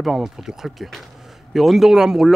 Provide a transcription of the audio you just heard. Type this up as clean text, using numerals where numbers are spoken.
한번 보도록 할게요. 이 언덕으로 한번 올라.